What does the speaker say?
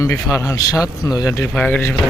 MV Farhan 7 নৌযানটির fire হিসেবে।